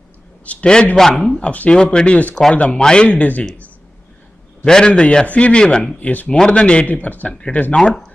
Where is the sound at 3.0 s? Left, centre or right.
Left.